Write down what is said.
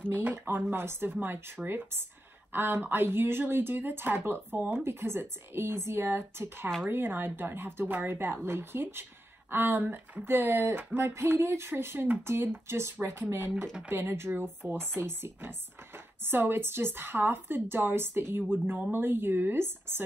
Me on most of my trips. I usually do the tablet form because it's easier to carry and I don't have to worry about leakage. My pediatrician did just recommend Benadryl for seasickness. So it's just half the dose that you would normally use. So